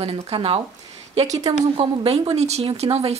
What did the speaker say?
No canal. E aqui temos um combo bem bonitinho que não vem